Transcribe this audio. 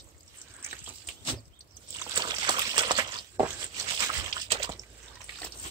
(no speech)